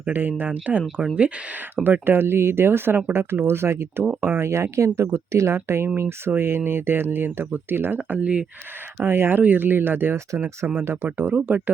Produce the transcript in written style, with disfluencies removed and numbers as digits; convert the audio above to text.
ಹೊರಗಡೆಯಿಂದ ಅಂತ ಅಂದ್ಕೊಂಡ್ವಿ. ಬಟ್ ಅಲ್ಲಿ ದೇವಸ್ಥಾನ ಕೂಡ ಕ್ಲೋಸ್ ಆಗಿತ್ತು. ಯಾಕೆ ಅಂತ ಗೊತ್ತಿಲ್ಲ, ಟೈಮಿಂಗ್ಸು ಏನಿದೆ ಅಲ್ಲಿ ಅಂತ ಗೊತ್ತಿಲ್ಲ. ಅಲ್ಲಿ ಯಾರೂ ಇರಲಿಲ್ಲ ದೇವಸ್ಥಾನಕ್ಕೆ ಸಂಬಂಧಪಟ್ಟವರು. ಬಟ್.